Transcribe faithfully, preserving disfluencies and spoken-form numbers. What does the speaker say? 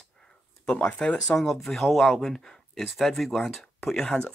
But my favourite song of the whole album is Fred Grant, Put Your Hands Up.